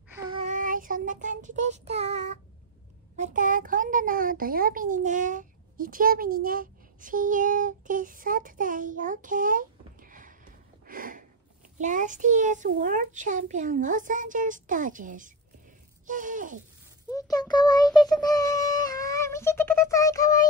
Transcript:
はーい、そんな感じでした。また今度の土曜日にね、日曜日にね、See you this Saturday, okay? Last year's World Champion Los Angeles Dodgers. Yay! ゆいちゃんかわいいですね。はい、見せてください。かわい。